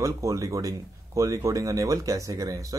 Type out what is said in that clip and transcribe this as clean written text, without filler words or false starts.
Call recording enable कैसे करें।